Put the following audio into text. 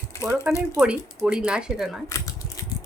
বড় কানের পরি, পরি না সেটা নয়।